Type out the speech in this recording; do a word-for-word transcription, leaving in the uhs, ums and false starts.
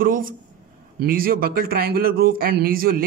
Groove, mesiobuccal triangular groove and mesio.